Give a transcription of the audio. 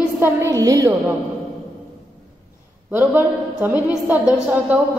વિસ્તારને લીલો રંગ, બરોબર? જમીન વિસ્તાર દર્શાવતો.